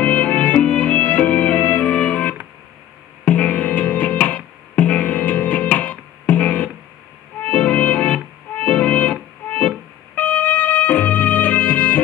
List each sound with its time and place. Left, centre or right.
0.0 s music: left